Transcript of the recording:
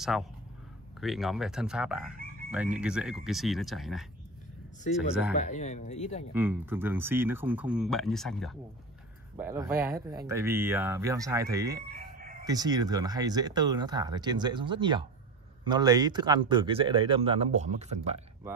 Sau quý vị ngắm về thân pháp đã. Đây những cái rễ của cây si nó chảy này. Si mà bẹ như này là ít anh ạ. Ừ, thường thường si nó không bẹ như xanh được. Bẹ nó ve hết anh. Tại vì Bonsai thấy cây si thường thường nó hay rễ tơ nó thả từ trên rễ xuống rất nhiều. Nó lấy thức ăn từ cái rễ đấy đâm ra nó bỏ mất cái phần bẹ.